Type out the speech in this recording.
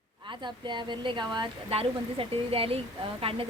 आज आपल्या वेर्ले गावात दारूबंदीसाठी रॅली काढण्यात.